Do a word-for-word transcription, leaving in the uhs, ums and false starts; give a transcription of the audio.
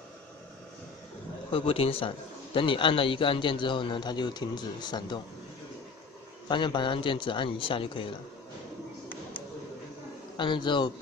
会不停闪。等你按了一个按键之后呢，它就停止闪动。方向盘按键只按一下就可以了。按了之后。